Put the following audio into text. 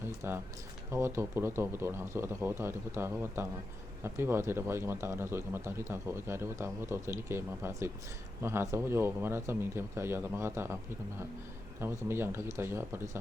Gahitā bhagavato purato pāturahaṃsu. Atha kho tā devatā bhagavantaṃ abhivādetvā ekamantaṃ aṭṭhaṃsu. Ekamantaṃ ṭhitā kho ekā devatā bhagavato santike imaṃ abhāsi: Mahāsamayo pavanasmiṃ, devakāyā samāgatā, āgatamha imaṃ dhammasamayaṃ, dakkhitāyeva